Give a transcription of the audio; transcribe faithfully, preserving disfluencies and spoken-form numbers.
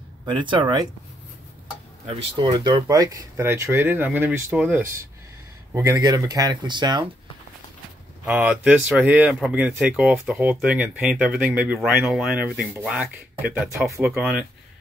But it's all right. I restored a dirt bike that I traded, and I'm gonna restore this. We're gonna get it mechanically sound. Uh, this right here, I'm probably gonna take off the whole thing and paint everything, maybe rhino line everything black, get that tough look on it.